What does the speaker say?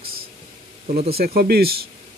Tolo ta sek hobis.